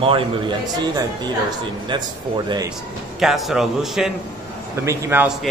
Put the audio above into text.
Mario movie I'm seeing at theaters in the next 4 days. Castle Illusion, the Mickey Mouse game.